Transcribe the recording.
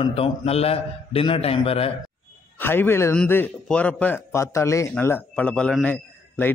வந்துட்டோம். நல்ல dinner time வேறு. ஹைவேலேருந்து போகிறப்ப பார்த்தாலே நல்லா பல பலன்னு லைட்.